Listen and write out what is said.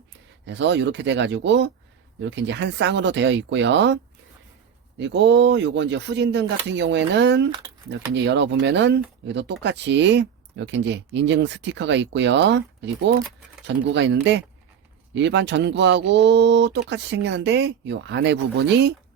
그래서 이렇게 돼가지고 이렇게 이제 한 쌍으로 되어 있고요. 그리고 요거 이제 후진등 같은 경우에는 이렇게 이제 열어보면은 여기도 똑같이 이렇게 이제 인증 스티커가 있고요. 그리고 전구가 있는데 일반 전구하고 똑같이 생겼는데 요 안에 부분이